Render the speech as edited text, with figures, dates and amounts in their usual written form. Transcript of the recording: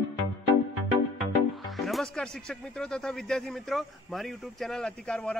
નમસ્કાર શિક્ષક મિત્રો તથા વિદ્યાર્થી મિત્રો, મારી યુટ્યુબ ચેનલ અતિકાર વોરા.